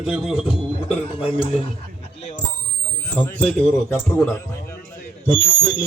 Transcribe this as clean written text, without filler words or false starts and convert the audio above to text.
ఊరుకుంటారు నిన్ను. సొంత సైట్ ఎవరు కట్టరు కూడా.